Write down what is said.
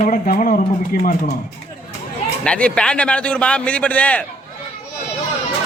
விட கவனம் ரொம்ப முக்கியமா இருக்கணும். நதி பேண்ட மேல தூக்கிடுமா, மிதிப்படுது.